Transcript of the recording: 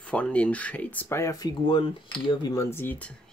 Von den Shadespire-Figuren hier, wie man sieht,